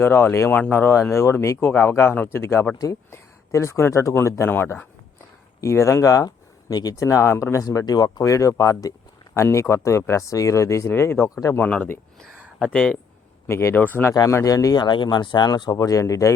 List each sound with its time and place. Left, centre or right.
0.0 s speech: left
2.7 s speech: left
3.1 s speech: left
5.5 s speech: left
9.3 s speech: left
11.6 s speech: left
12.2 s speech: centre
13.5 s speech: left
13.7 s speech: left
14.3 s speech: left
14.8 s speech: left
15.8 s speech: left